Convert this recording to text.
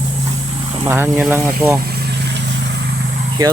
Samahan niyo lang ako.